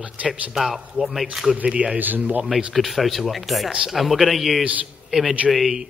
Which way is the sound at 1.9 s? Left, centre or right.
Right.